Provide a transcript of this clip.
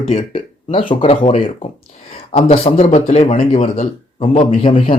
8 சுக்கிரஹோரை இருக்கும். அந்த சந்தர்ப்பத்திலே வணங்கி வருதல் ரொம்ப மிக மிக